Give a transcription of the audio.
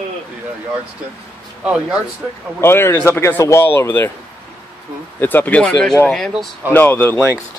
The yardstick. Oh, yardstick? Oh, there it is, up against the wall over there. It's up against the wall. The handles? Oh. No, the length.